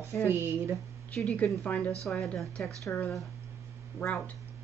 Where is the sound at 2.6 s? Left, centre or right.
Left.